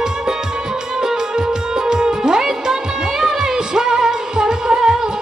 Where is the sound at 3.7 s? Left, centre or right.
Centre.